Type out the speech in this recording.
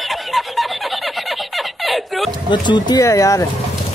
तो चूती है यार।